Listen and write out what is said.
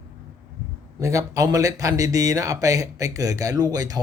นะครับ เอาเมล็ดพันธุ์ดีๆนะเอาไปเกิดกับลูกไอ้ท